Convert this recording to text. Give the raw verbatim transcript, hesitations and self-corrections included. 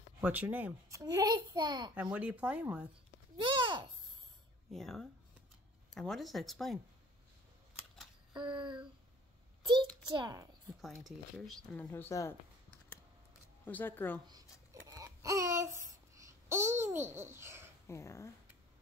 What's your name? Marissa. And what are you playing with? This. Yeah. And what is it? Explain. Um, teachers. You're playing teachers. And then who's that? Who's that girl? It's Amy. Yeah.